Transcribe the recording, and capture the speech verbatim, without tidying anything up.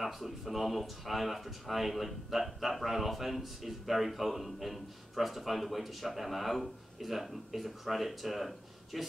Absolutely phenomenal time after time. Like that, that Brown offense is very potent, and for us to find a way to shut them out is a is a credit to just.